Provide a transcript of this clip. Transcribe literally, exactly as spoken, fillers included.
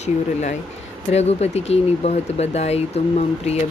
उर लाई। रघुपति कीन्ही बहुत बड़ाई, तुम मम प्रिय।